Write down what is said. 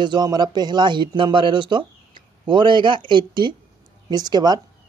जो हमारा पहला हिट नंबर है दोस्तों वो रहेगा 80। इसके बाद।